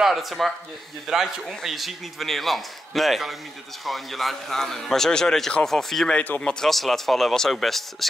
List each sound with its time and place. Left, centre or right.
0.0 s a man's voice: centre
6.1 s speech: centre
6.6 s a man's voice: centre